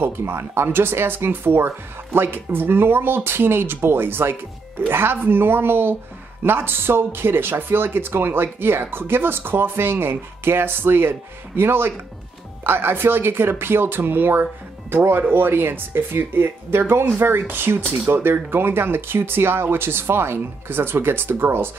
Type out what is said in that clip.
Pokémon. I'm just asking for, like, normal teenage boys. Like, have normal, not so kiddish. I feel like it's going, like, yeah, give us Koffing and Gastly and, you know, like, I feel like it could appeal to more broad audience if they're going very cutesy. They're going down the cutesy aisle, which is fine, because that's what gets the girls.